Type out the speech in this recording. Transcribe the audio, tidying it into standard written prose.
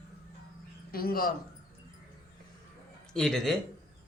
ఇంగో. ఏంటిది?